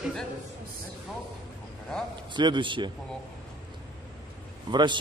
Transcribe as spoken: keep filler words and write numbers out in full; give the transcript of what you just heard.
Следующее. Вращение.